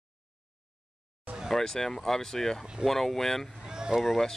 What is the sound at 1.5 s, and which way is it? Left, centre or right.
Speech, centre.